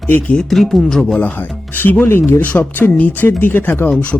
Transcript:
একে ত্রিপুণ্ড্র বলা হয়। শিবলিঙ্গের সবচেয়ে নিচের দিকে থাকা অংশ।